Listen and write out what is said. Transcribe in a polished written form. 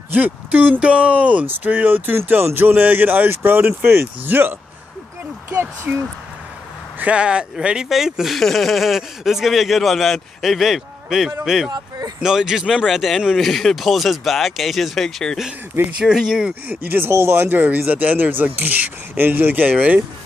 Yeah, Toontown! Straight out Toontown. Joe Nagan, Irish Proud and Faith. Yeah! I'm gonna get you. Ready, Faith? This is gonna be a good one, man. Hey, babe, babe, babe. No, just remember at the end when it pulls us back, hey, just make sure you just hold on to her. Because at the end there's like, and okay, right?